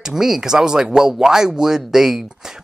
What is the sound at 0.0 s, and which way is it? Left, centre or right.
Speech, centre.